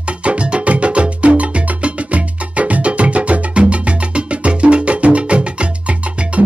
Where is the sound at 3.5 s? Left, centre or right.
Right.